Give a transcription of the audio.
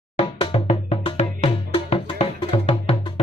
(no speech)